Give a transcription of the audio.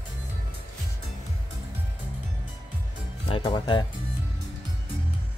Đây các bạn thấy.